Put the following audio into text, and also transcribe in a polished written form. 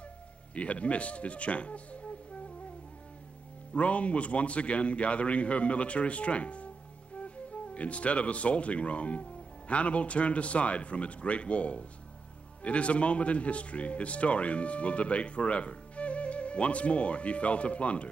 He had missed his chance. Rome was once again gathering her military strength. Instead of assaulting Rome, Hannibal turned aside from its great walls. It is a moment in history historians will debate forever. Once more he fell to plunder.